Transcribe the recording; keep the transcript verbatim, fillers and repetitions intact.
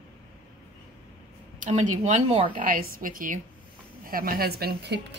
I'm gonna do one more, guys, with you. I have my husband